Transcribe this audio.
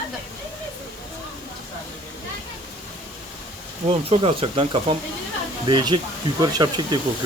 Oğlum çok alçak lan, kafam değecek, yukarı çarpacak diye korkuyorum.